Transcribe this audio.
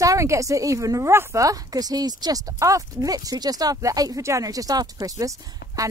Darren gets it even rougher because he's just after, literally just after the 8th of January, just after Christmas, and